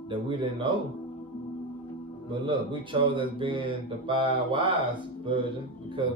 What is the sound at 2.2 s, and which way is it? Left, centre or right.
Speech, centre.